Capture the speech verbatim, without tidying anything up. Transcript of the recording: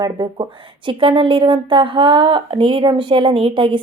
ಮಾಡಬೇಕು. ಚಿಕನಲ್ಲಿರುವಂತಹ ನೀರಿನಂಶ ಎಲ್ಲ ನೀಟಾಗಿ.